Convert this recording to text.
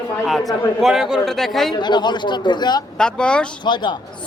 আচ্ছা, পরের গরুটা দেখাই। এটা হলস্টার ফ্রিজার। দাঁত বয়স? 6টা।